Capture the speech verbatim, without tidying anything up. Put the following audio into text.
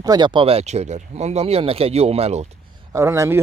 Megy a Pavel Csődör. Mondom, jönnek egy jó melót. Arra nem.